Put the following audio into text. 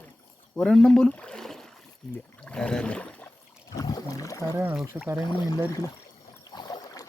ഒരെണ്ണം പോലും ഇല്ല. കരയല്ലേ? കരയാണ്, പക്ഷെ കരയെങ്കിലും ഇല്ലായിരിക്കില്ല.